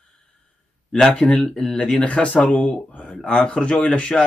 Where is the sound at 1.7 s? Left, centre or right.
Left.